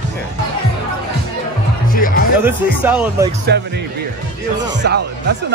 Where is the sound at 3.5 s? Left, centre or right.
Right.